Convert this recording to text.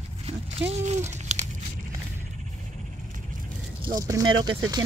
Ok. Lo primero que se tiene